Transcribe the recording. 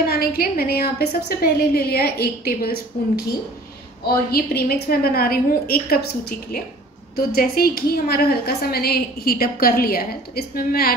बनाने के लिए मैंने यहाँ पे सबसे पहले ले लिया है 1 टेबलस्पून घी और ये प्रीमिक्स मैं बना रही हूँ 1 कप सूजी के लिए। तो जैसे ही घी हमारा हल्का सा मैंने हीटअप कर लिया है तो इसमें मैं ऐड